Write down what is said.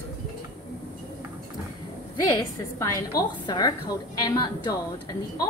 This is by an author called Emma Dodd, and the